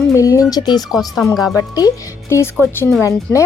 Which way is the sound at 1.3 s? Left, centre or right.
Centre.